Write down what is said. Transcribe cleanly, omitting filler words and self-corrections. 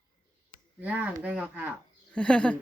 ย่านได้ก็ค่ะ